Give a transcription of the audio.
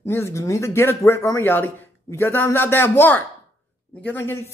Need to get a grip on reality because I'm not that work. Because I'm getting